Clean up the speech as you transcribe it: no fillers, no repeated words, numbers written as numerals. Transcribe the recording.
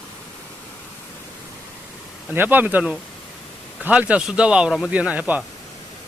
आणि ह्या पहा मित्रांनो, खालच्या सुद्धा वावरामध्ये ना, ह्या पहा.